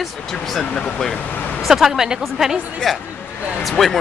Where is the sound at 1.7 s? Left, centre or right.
Centre.